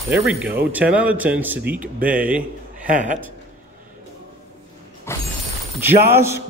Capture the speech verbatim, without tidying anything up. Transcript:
There we go. ten out of ten, Saddiq Bey hat. Josh